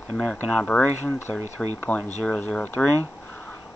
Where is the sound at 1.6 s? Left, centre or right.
Centre.